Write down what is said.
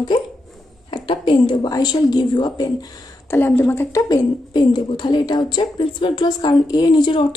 একটা পেন দেবো। I shall give you a pen. তাহলে আমি তোমাকে একটা পেন দেবো। তাহলে এটা হচ্ছে প্রিন্সিপাল ক্লজ, কারণ এ নিজের অর্থ।